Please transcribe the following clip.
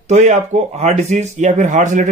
तो ये आपको हार्ट डिसीज या फिर हार्ट से रिलेटेड।